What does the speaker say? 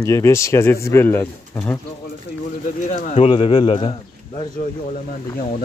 5 ga yetkazib beriladi. Xudo xohlasa yo'lida beraman. Yo'lida beriladi. Bir joyga olaman degan odam.